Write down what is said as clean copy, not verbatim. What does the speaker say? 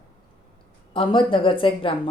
अहमदनगरचा एक ब्राह्मण.